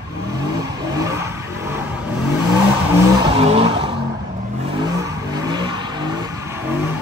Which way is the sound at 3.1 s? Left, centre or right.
Centre.